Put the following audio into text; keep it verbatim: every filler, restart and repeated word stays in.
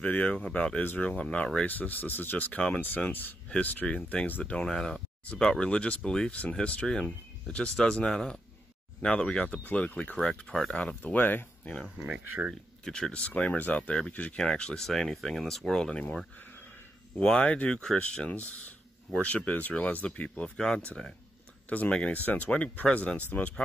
Video about Israel. I'm not racist. This is just common sense, history, and things that don't add up. It's about religious beliefs and history, and it just doesn't add up. Now that we got the politically correct part out of the way, you know, make sure you get your disclaimers out there because you can't actually say anything in this world anymore. Why do Christians worship Israel as the people of God today? It doesn't make any sense. Why do presidents, the most powerful